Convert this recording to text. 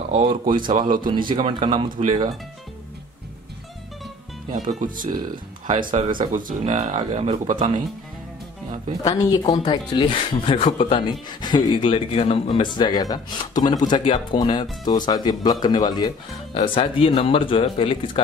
और कोई सवाल हो तो नीचे कमेंट करना मत भूलेगा। यहाँ पे कुछ हाय सर ऐसा कुछ नया आ गया, मेरे को पता नहीं। यहाँ पे पता नहीं ये कौन था एक्चुअली, मेरे को पता नहीं। एक लड़की का नंबर मैसेज आ गया था, तो मैंने पूछा कि आप कौन है, तो शायद ये ब्लॉक करने वाली है। शायद ये नंबर जो है पहले किसका।